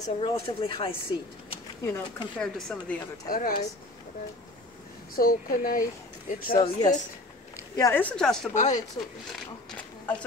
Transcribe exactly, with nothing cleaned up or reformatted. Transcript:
It's a relatively high seat, you know, compared to some of the other All right, tadpoles. right. So can I adjust So yes, it? yeah, it's adjustable. Ah, it's oh, okay. It's